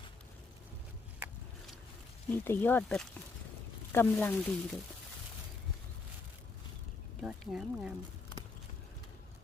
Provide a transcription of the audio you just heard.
มีแต่ยอดแบบ กำลังดีเลย ยอดงามงาม